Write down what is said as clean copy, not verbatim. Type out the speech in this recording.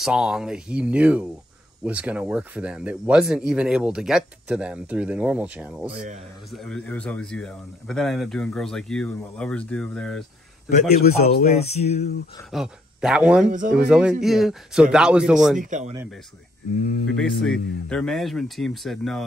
Song that he knew was going to work for them that wasn't even able to get to them through the normal channels. Oh yeah, it was always you, that one. But then I ended up doing Girls Like You and What Lovers Do over theirs. But it was always you. Oh, that one? It was always you. So that was the one. Sneak that one in, basically. We basically, their management team said no.